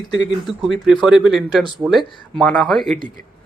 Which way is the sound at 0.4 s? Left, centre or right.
Centre.